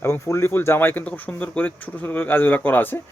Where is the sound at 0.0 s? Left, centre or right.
Left.